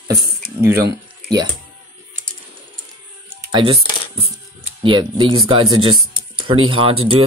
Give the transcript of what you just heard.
If you don't, yeah. Yeah, these guides are just pretty hard to do.